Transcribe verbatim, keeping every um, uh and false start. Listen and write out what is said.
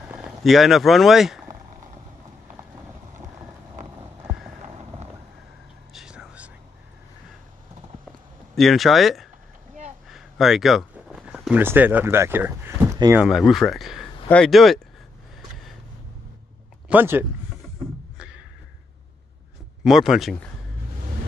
You got enough runway? She's not listening. You gonna try it? Yeah. All right, go. I'm gonna stand out in the back here. Hang on my roof rack. All right, do it. Punch it. More punching.